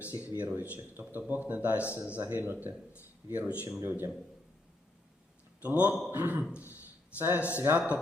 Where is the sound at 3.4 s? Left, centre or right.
Centre.